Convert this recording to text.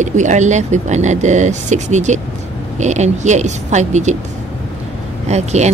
We are left with another 6 digits. Okay, and here is 5 digits. Okay, and